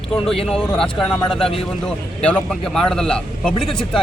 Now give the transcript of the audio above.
ಕೊಂಡು ಏನೋ ಅವರು ರಾಜಕಾರಣ ಮಾಡೋದಾಗ್ಲಿ, ಒಂದು ಡೆವಲಪ್ಮೆಂಟ್ ಮಾಡೋದಲ್ಲ, ಪಬ್ಲಿಕ್ ಸಿಗ್ತಾ.